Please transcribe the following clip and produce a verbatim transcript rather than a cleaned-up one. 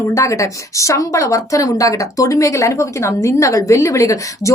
ഉണ്ടാകട്ടെ, ശമ്പള വർധനവുണ്ടാകട്ടെ. തൊഴിൽമേഖല അനുഭവിക്കുന്ന നിന്ദകൾ, വെല്ലുവിളികൾ.